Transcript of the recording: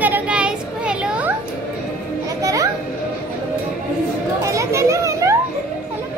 करो गाइस को, hello hello करो, हेलो करो, हेलो हेलो।